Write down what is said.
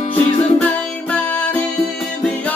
She's the main man in the